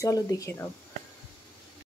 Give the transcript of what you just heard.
চলো দেখে নাও।